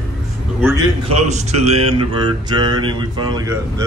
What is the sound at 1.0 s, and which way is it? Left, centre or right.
Speech, right.